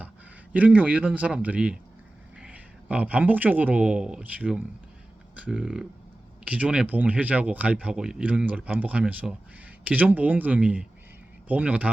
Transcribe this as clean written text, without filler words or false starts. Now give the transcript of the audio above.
이런 경우 이런 사람들이 반복적으로 지금 그 기존의 보험을 해지하고 가입하고 이런 걸 반복하면서 기존 보험금이 보험료가 다